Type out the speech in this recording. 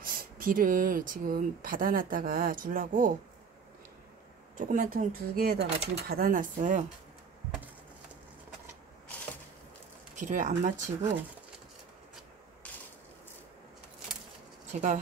비를 지금 받아놨다가 주려고 조그만 통 두 개에다가 지금 받아놨어요. 비를 안 맞히고 제가.